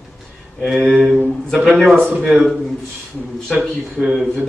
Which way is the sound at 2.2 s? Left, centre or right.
Centre.